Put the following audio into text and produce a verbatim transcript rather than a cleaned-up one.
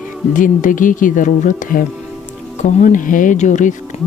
ज़िंदगी की ज़रूरत है। कौन है जो रिज़्क।